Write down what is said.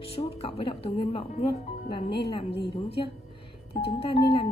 Should cộng với động từ nguyên mẫu đúng không? Là nên làm gì đúng chưa? Thì chúng ta nên làm.